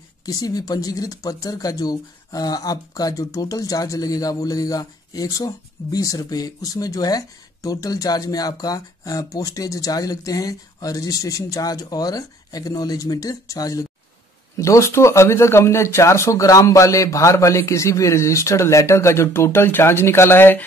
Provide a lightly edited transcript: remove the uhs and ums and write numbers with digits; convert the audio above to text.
किसी भी पंजीकृत पत्र का जो आपका जो टोटल चार्ज लगेगा वो लगेगा 120 रुपये। उसमें जो है टोटल चार्ज में आपका पोस्टेज चार्ज लगते हैं और रजिस्ट्रेशन चार्ज और एक्नॉलेजमेंट चार्ज लगते हैं। दोस्तों, अभी तक हमने 400 ग्राम वाले भार वाले किसी भी रजिस्टर्ड लेटर का जो टोटल चार्ज निकाला है।